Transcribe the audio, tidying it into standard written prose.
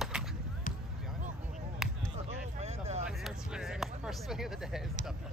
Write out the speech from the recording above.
First swing of the day is tough.